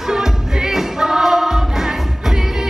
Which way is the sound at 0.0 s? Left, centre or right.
Centre.